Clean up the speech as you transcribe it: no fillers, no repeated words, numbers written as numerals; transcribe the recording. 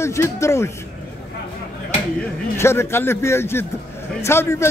نجي الدروج، كان يقلب فيها نجي صابني.